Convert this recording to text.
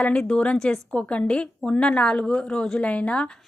దూరం చేసుకోకండి. ఉన్న 4 రోజులైనా.